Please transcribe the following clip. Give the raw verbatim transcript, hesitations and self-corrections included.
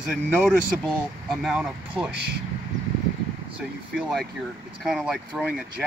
A noticeable amount of push. So you feel like you're, it's kind of like throwing a jab.